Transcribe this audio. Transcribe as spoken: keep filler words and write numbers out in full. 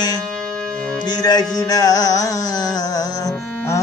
விரகினா.